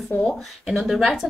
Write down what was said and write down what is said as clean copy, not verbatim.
4, and on the right